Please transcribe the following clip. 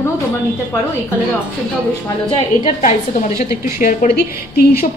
তোমরা নিতে পারো। এই কালারের অপশনটাও বেশ ভালো যায়। এটার প্রাইসটা তোমাদের সাথে একটু শেয়ার করে দিই, 300।